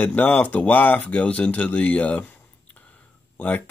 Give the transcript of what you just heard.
Heading off, the wife goes into the